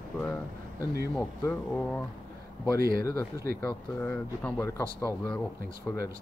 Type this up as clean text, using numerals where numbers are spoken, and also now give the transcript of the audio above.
En ny måte å barriere dette slik at du kan bare kaste alle åpningsforberedelsene.